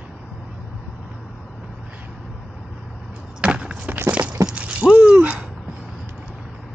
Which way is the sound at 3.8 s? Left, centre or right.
Right.